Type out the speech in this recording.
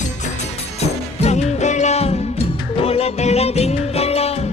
ಕಂಗಳ ಒಳಬೆಳದಿಂಗಳ.